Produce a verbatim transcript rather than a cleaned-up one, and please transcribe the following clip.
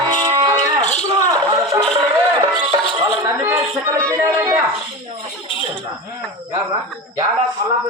వాళ్ళ తండ్రి పేరు శిఖలకినాడంట. యాడా? యాడా సల్లాపూర్.